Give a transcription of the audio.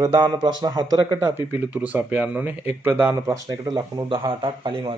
ප්‍රධාන ප්‍රශ්න හතරකට අපි පිළිතුරු සපයන්න ඕනේ. එක් ප්‍රධාන ප්‍රශ්නයකට ලකුණු 18ක් කලින්.